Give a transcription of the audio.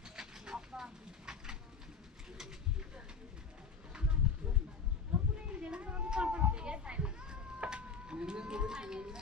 Buraya gidelim, sonra bu tarafa gidelim.